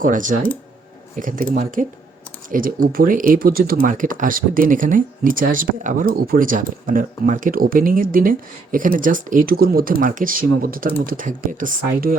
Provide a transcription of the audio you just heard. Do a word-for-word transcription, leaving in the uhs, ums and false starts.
করা যায় এখান থেকে মার্কেট এই যে উপরে এই পর্যন্ত মার্কেট আসবে, দেন এখানে নিচে আসবে, আবারও উপরে যাবে। মানে মার্কেট ওপেনিংয়ের দিনে এখানে জাস্ট এইটুকুর মধ্যে মার্কেট সীমাবদ্ধতার মধ্যে থাকবে, একটা সাইডওয়ে।